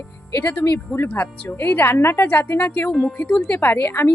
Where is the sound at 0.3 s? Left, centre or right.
Left.